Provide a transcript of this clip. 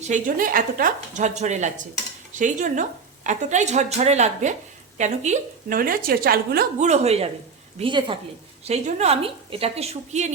সেই জন্য এতটা ঝরঝরে লাগছে। সেই জন্য এতটাই ঝরঝরে লাগবে, কেন কি নইলে চালগুলো গুঁড়ো হয়ে যাবে ভিজে থাকলে। সেই জন্য আমি এটাকে শুকিয়ে।